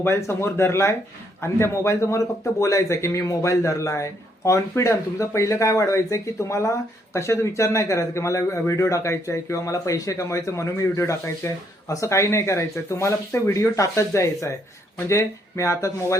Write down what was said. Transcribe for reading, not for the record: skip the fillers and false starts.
Mobile समोर धरलाय आणि त्या मोबाईल समोर फक्त बोलायचं की मी मोबाईल धरलाय. कॉन्फिडन्स तुमचं पहिलं काय वाढवायचं की तुम्हाला कशाचा विचार नाही करायचा की मला व्हिडिओ टाकायचा आहे किंवा मला पैसे कमवायचं म्हणून मी व्हिडिओ टाकायचे आहे, असं काही नाही करायचं आहे. तुम्हाला फक्त व्हिडिओ टाकत जायचं आहे. म्हणजे मी आताच मोबाईल.